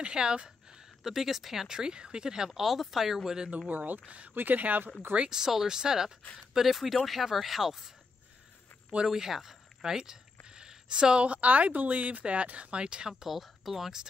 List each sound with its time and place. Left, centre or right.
0.0 s a sound: right
1.0 s speech: centre
1.7 s speech: centre
2.6 s speech: centre
3.4 s speech: right
3.7 s speech: right
4.1 s speech: right
4.4 s speech: right
5.3 s speech: centre
9.0 s speech: centre
10.4 s a sound: centre
11.4 s speech: right
13.2 s speech: centre